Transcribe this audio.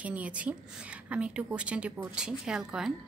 নিয়েছি। আমি একটু কোশ্চেনটি পড়ছি, খেয়াল করেন।